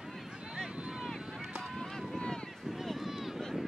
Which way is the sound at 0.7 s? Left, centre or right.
Centre.